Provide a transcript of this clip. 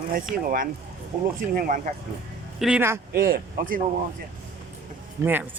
ไผซิมก็หวาน พวกลูกซิมแฮงหวานคัก อีหลีนะ เออ ลองซิม ลองซิม แม่